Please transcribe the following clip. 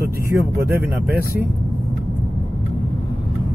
Το τοιχίο που κοντεύει να πέσει.